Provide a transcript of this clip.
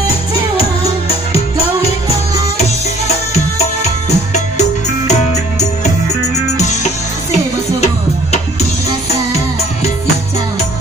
Kecewa gawe. Masih Bos Subur. Rasa.